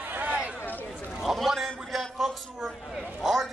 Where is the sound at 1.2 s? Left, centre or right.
Centre.